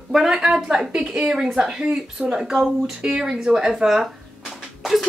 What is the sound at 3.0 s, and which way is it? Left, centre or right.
Speech, right.